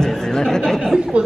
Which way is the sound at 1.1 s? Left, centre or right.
Right.